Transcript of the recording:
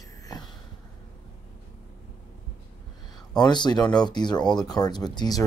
I honestly don't know if these are all the cards, but these are